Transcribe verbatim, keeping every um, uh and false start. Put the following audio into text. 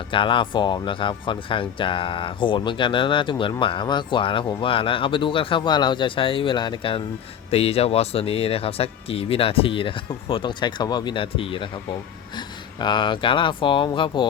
Gala Form นะครับค่อนข้างจะโหดเหมือนกันนะน่าจะเหมือนหมามากกว่านะผมว่านะเอาไปดูกันครับว่าเราจะใช้เวลาในการตีเจ้าบอสตัวนี้นะครับสักกี่วินาทีนะครับผมต้องใช้คำว่าวินาทีนะครับผม Gala Form ครับผม